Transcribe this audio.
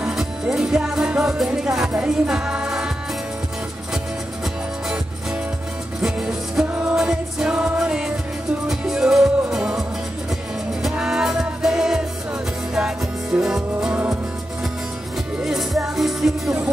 En cada corte, en cada rima. Desconexión entre tú y yo. En cada verso de esta canción. Está distinto.